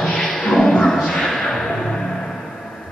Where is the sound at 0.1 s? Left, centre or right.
Left.